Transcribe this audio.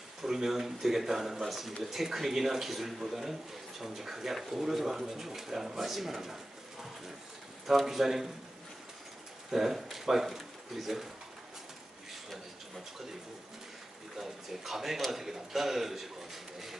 부르면 되겠다는 말씀이죠. 테크닉이나 기술보다는 정직하게 악보대로 하면 좋겠다는 말씀입니다. 다음 기자님, 네, 마이크 드리세요. 60주년 정말 축하드리고 일단 이제 감회가 되게 남다르실 것 같은데.